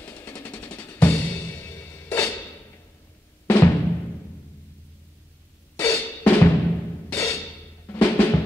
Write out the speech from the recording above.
(no speech)